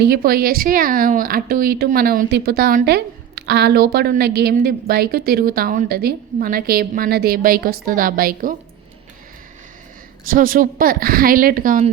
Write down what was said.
నెయ్యి పోయేసి అటు ఇటు మనం తిప్పుతూ ఉంటే ఆ లోపల ఉన్న గేమ్ది బైక్ తిరుగుతూ ఉంటుంది. మనది ఏ బైక్ వస్తుందో ఆ bike. So super హైలైట్గా ఉంది.